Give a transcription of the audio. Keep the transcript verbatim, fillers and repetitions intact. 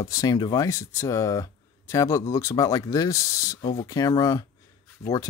The same device. It's a tablet that looks about like this, oval camera, Vortex.